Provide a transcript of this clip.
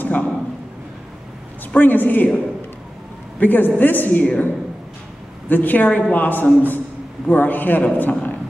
Come. Spring is here because this year the cherry blossoms were ahead of time.